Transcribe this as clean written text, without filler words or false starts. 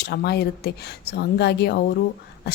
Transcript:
ಶ್ರಮ ಇರುತ್ತೆ. ಸೊ ಹಂಗಾಗಿ ಅವರು.